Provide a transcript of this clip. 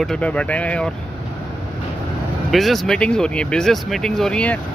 Hotel पे बैठे हैं और बिजनेस मीटिंग्स हो रही हैं, बिजनेस मीटिंग्स हो रही हैं।